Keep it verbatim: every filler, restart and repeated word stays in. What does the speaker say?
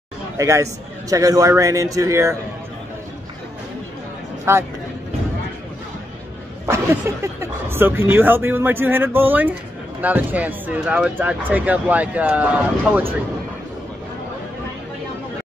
Hey guys, check out who I ran into here. Hi. So can you help me with my two-handed bowling? Not a chance, dude. I would I'd take up like uh, poetry.